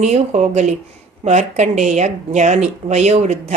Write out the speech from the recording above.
ಹೋಗಲಿ. ಮಾರ್ಕಂಡೇಯ ಜ್ಞಾನಿ, ವಯೋವೃದ್ಧ.